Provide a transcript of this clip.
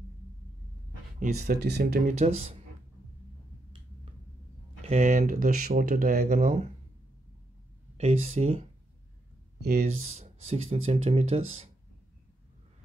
is 30 centimeters, and the shorter diagonal AC is 16 centimeters.